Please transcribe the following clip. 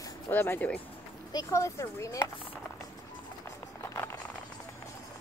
What am I doing? They call this a remix.